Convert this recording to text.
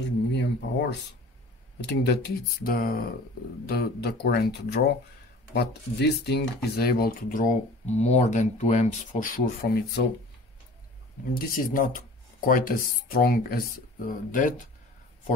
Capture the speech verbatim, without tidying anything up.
Milliamp hours. I think that it's the, the, the current draw, but this thing is able to draw more than two amps for sure from it. So this is not quite as strong as uh, that. For